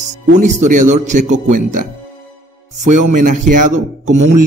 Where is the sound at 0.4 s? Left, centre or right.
Right.